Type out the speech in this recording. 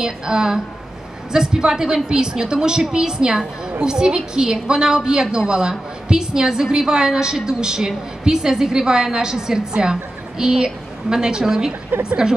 Заспівати вам пісню, тому що пісня у всі віки вона об'єднувала. Пісня зігріває наші душі, пісня зігріває наші серця. І мене чоловік, скажу.